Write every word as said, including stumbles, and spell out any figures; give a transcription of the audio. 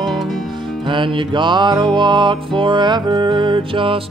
And you gotta walk forever just.